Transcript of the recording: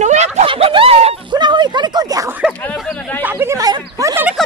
Kuna, huy, talikod ako. Sabi ni Mayroon, hoy, talikod.